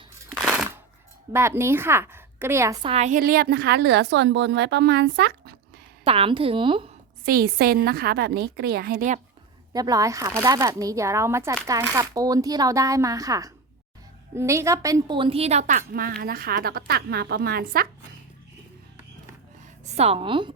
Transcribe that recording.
แบบนี้ค่ะ เกลี่ยทรายให้เรียบนะคะ เหลือส่วนบนไว้ประมาณสัก 3-4 เซนนะคะ แบบนี้เกลี่ยให้เรียบเรียบร้อยค่ะพอได้แบบนี้เดี๋ยวเรามาจัดการกับปูนที่เราได้มาค่ะ นี่ก็เป็นปูนที่เราตักมานะคะ เราก็ตักมาประมาณสัก 2